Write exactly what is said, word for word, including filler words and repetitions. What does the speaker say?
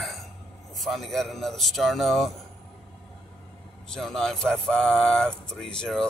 We finally got another star note. zero nine five five three zero.